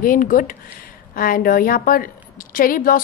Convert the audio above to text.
Again good. And यहाँ पर cherry blossom.